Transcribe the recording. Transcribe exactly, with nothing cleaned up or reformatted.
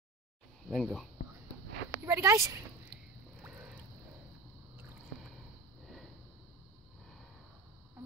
Then go. You ready, guys?